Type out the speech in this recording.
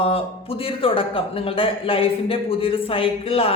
പുതിയൊരു തുടക്കം, നിങ്ങളുടെ ലൈഫിന്റെ പുതിയൊരു സൈക്കിൾ.